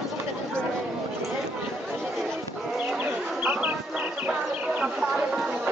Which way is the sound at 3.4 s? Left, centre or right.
Right.